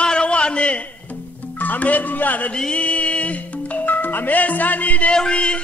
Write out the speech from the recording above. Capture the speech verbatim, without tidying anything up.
ရဝနှင့်အမေသူရတည်းအမေစန္ဒီဒေဝီ။